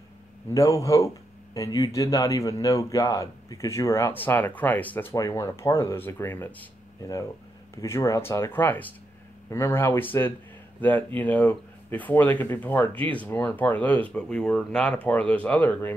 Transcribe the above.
No hope, and you did not even know God because you were outside of Christ. That's why you weren't a part of those agreements, because you were outside of Christ. Remember how we said that, before they could be part of Jesus, we weren't a part of those, but we were not a part of those other agreements.